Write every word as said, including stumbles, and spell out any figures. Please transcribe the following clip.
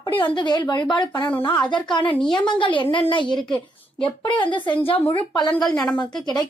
அப்படி வந்து வேல் வழிபாடு பண்ணணும்னா அதற்கான நியமங்கள் என்னென்ன இருக்கு, எப்படி வந்து செஞ்சா முழு பலன்கள் நமக்கு கிடைக்கும்.